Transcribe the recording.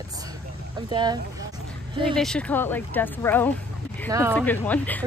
Of death. I think they should call it like Death Row. No. That's a good one.